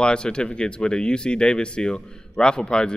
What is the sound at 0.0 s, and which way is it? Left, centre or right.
A man's voice, centre.